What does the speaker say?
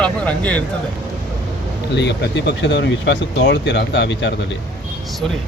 ರಾಮನಗರ ಹಂಗೆ ಇರ್ತದೆ. ಅಲ್ಲಿ ಈಗ ಪ್ರತಿಪಕ್ಷದವ್ರನ್ನ ವಿಶ್ವಾಸಕ್ಕೆ ತಗೊಳ್ತೀರಾ ಅಂತ ಆ ವಿಚಾರದಲ್ಲಿ? ಸಾರಿ.